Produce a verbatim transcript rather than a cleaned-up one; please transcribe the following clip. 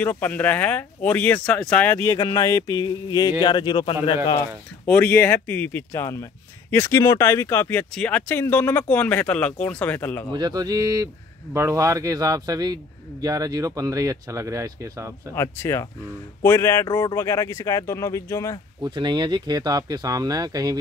Zero पंद्रह है और ये शायद ये गन्ना ये पी ये ग्यारह जीरो पंद्रह का और ये है पीवी पचानवे। इसकी मोटाई भी काफी अच्छी है। अच्छा, इन दोनों में कौन बेहतर लगा, कौन सा बेहतर लगा? मुझे तो जी बढ़वार के हिसाब से भी ग्यारह जीरो पंद्रह ही अच्छा लग रहा है इसके हिसाब से। अच्छा, कोई रेड रोड वगैरह की शिकायत दोनों बीजों में? कुछ नहीं है जी, खेत आपके सामने है, कहीं भी।